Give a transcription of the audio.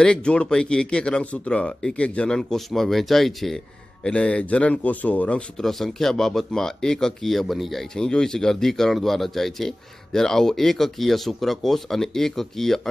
દરેક જોડ પૈકી એક એક રંગસૂત્ર એક એક જનનકોષમાં વહેંચાય છે, એટલે જનનકોષો રંગસૂત્ર સંખ્યા બાબતમાં એકકીય બની જાય છે. અહીં જોઈ છે કે અર્ધીકરણ દ્વારા રચાય છે, જ્યારે આવો એકકીય શુક્રકોષ અને એકકીય.